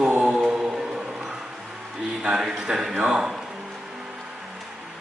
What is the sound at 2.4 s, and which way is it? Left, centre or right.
A man's voice, centre.